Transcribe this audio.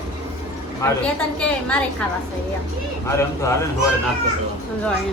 મારે કેતન કે મારે ખાવા છે એમ. મારે એમ તો હાલે ને સવારે નાસ્તો કરવાનો. જો.